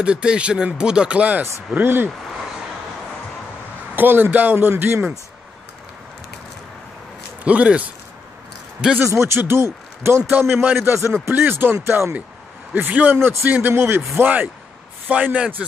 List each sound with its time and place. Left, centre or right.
0.0 s speech: centre
1.8 s a man's voice: right
3.9 s a man's voice: right
7.4 s speech: right
9.0 s speech: right
10.5 s speech: right
10.8 s a man's voice: right
15.0 s speech: right